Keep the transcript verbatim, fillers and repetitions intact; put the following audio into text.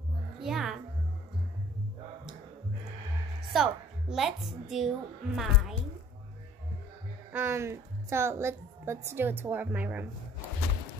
Yeah. So let's do my, um, so let's, let's do a tour of my room.